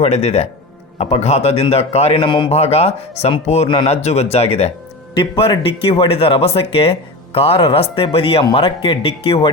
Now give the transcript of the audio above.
ಹೊಡೆದಿದೆ. ಅಪಘಾತದಿಂದ ಕಾರಿನ ಮುಂಭಾಗ ಸಂಪೂರ್ಣ ನಜ್ಜುಗುಜ್ಜಾಗಿದೆ. ಟಿಪ್ಪರ್ ಡಿಕ್ಕಿ ಹೊಡೆದ ರಭಸಕ್ಕೆ ಕಾರ್ ರಸ್ತೆ ಬದಿಯ ಮರಕ್ಕೆ ಡಿಕ್ಕಿ.